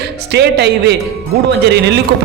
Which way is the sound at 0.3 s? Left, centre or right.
Right.